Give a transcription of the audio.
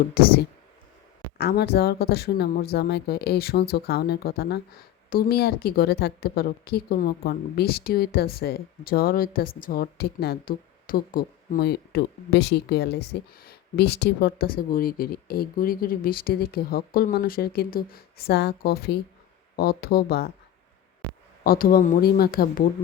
দিছি। আমার যাওয়ার কথা শুনে মোর জামাই কয়, এই শুনছো খাওনের কথা না, তুমি আর কি ঘরে থাকতে পারো? কি করবো কন, বৃষ্টি হইতাছে, ঝড় হইতাছে, ঝড় ঠিক না, দুঃখ থুকু মুই একটু বেশি কইয়া লাইছি। বৃষ্টি পড়তাছে গুড়ি গুড়ি। এই গুড়ি গুড়ি বৃষ্টি দেখে সকল মানুষের কিন্তু চা কফি অথবা মুড়ি মাখা বুট।